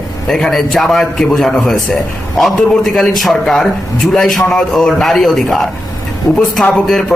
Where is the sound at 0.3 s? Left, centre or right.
Centre.